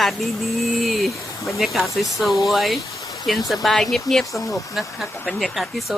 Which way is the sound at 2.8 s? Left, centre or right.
Left.